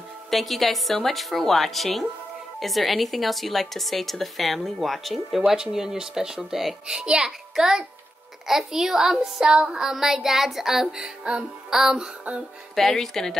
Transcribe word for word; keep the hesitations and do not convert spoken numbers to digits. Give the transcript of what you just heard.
Thank you guys so much for watching. Is there anything else you'd like to say to the family watching? They're watching you on your special day. Yeah, go. If you um sell um, my dad's um um um um. Battery's gonna die.